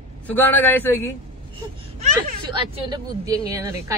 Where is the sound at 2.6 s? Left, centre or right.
Centre.